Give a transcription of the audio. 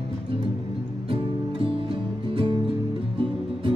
(no speech)